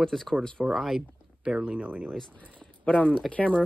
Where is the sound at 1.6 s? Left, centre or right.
Right.